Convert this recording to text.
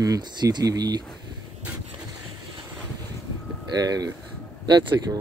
CTV, and that's like a